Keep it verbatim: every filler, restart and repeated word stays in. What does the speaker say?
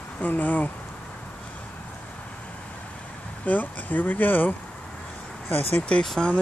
Oh no. Well, here we go. I think they finally.